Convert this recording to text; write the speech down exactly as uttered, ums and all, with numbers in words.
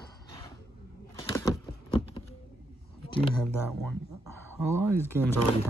I do have that one. A lot of these games already have.